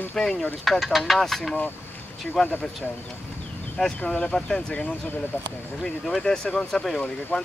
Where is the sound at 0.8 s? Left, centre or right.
Centre.